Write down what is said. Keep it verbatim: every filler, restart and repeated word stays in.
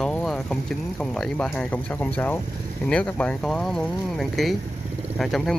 Số không chín không bảy ba hai không sáu không sáu. Thì nếu các bạn có muốn đăng ký à, trong tháng.